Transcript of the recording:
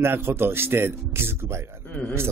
なことをして気づく場合がある。